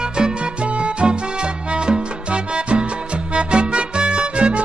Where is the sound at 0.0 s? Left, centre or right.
Right.